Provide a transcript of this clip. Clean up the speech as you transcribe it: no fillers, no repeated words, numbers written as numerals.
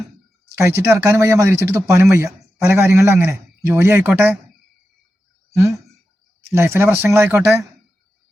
കഴിച്ചിട്ട് ഇറക്കാനും വയ്യ, മധുരിച്ചിട്ട് തുപ്പാനും വയ്യ. പല കാര്യങ്ങളിലും അങ്ങനെ. ജോലി ആയിക്കോട്ടെ, ലൈഫിലെ പ്രശ്നങ്ങളായിക്കോട്ടെ.